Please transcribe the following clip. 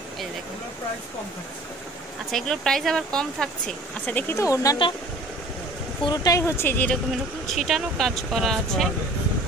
এই দেখেন। প্রাইস কম থাকছে। আচ্ছা, এগুলোর প্রাইস আবার কম থাকছে। আচ্ছা দেখি তো ওড়নাটা পুরোটাই হচ্ছে যে এরকম এরকম ছিটানো কাজ করা আছে।